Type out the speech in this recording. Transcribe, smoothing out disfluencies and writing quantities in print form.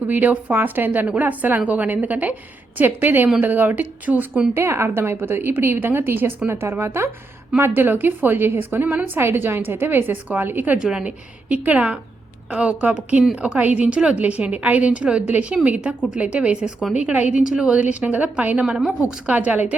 Video fast అయిందని కూడా అస్సలు అనుకోకండి, ఎందుకంటే చెప్పేది ఏముండదు కాబట్టి చూసుకుంటే అర్థమైపోతుంది. ఇప్పుడు ఈ విధంగా తీసేసుకున్న తర్వాత మధ్యలోకి ఫోల్డ్ చేసేసుకొని మనం సైడ్ జాయింట్స్ అయితే వేసేసుకోవాలి. ఇక్కడ చూడండి, ఇక్కడ ఒక 5 ఇంచులు వదిలేసేయండి. 5 ఇంచులు వదిలేసి మిగతా కుట్లు అయితే వేసేసుకోండి. ఇక్కడ 5 ఇంచులు వదిలేసినాం కదా, పైన మనము హుక్స్ కాజాలు అయితే